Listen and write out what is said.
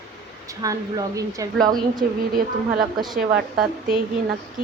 छान व्लॉगिंगचे व्हिडिओ तुम्हाला कसे वाटतात तेही नक्की.